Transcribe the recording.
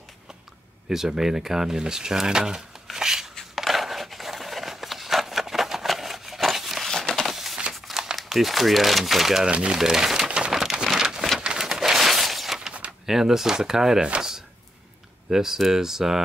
These are made in Communist China. These three items I got on eBay. And this is the Kydex. This is